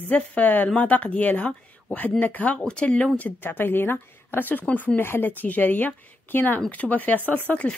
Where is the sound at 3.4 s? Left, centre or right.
Left.